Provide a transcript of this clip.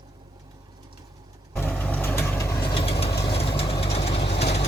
(no speech)